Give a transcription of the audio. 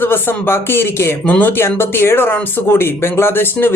ദിവസം ബാക്കിയിരിക്കെ 357 റൺസ് കൂടി ബംഗ്ലാദേശിന്.